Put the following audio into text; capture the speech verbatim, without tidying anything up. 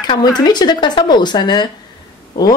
Ficar muito metida com essa bolsa, né? Ô,